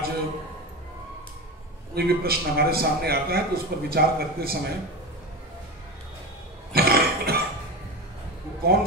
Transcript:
कोई भी प्रश्न हमारे सामने आता है तो उस पर विचार करते समय वो कौन